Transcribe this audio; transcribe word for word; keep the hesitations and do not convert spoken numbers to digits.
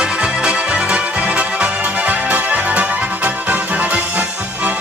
(no speech)